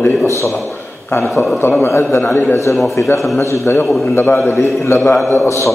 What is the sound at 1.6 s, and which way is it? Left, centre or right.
A man's voice, left.